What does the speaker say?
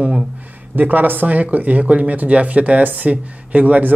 Declaração e recolhimento de FGTS, regularização.